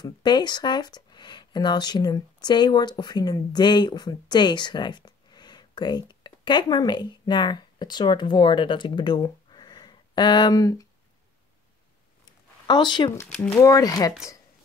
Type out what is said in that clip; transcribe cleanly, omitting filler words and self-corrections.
Een P schrijft. En als je een T hoort, of je een D of een T schrijft. Oké, kijk maar mee naar het soort woorden dat ik bedoel. Als je woorden hebt.